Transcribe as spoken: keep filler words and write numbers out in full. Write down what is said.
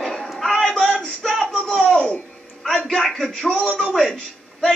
I'm unstoppable! I've got control of the winch.